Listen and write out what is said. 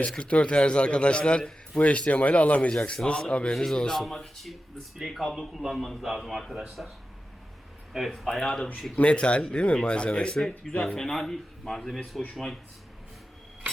144 Hz arkadaşlar, bu HDMI ile alamayacaksınız. Haberiniz Sağlıklı bir şekilde olsun. almak için display kablo kullanmanız lazım arkadaşlar. Evet, ayağı da bu şekilde. Metal değil mi malzemesi? Evet, güzel, fena değil. Malzemesi hoşuma gitti.